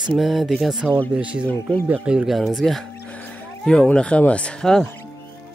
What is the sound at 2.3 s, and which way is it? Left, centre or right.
Speech, centre.